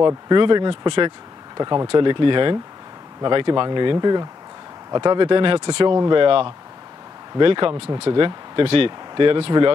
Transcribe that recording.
Byudviklingsprojekt, der kommer til at ligge lige herinde, med rigtig mange nye indbyggere. Og der vil den her station være velkomsten til det. Det vil sige, det er det selvfølgelig.